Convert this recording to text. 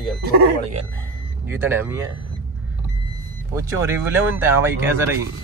छोटे वाली गैल जीतने हम ही है। पूछो रिव्यू ले उनते, हाँ भाई कैसे रही।